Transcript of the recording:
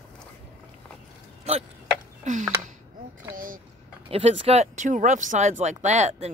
Look. Okay. If it's got two rough sides like that, then